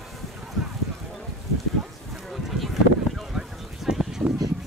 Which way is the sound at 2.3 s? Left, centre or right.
Centre.